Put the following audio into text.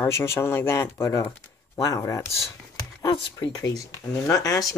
Or something like that. But wow, that's pretty crazy. I mean, I'm not asking.